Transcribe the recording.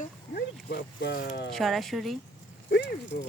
সরাসরি।